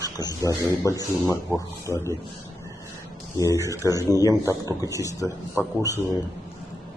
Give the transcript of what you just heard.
Скажи, даже и большую морковку дали. Я еще, скажи, не ем, так только чисто покусываю.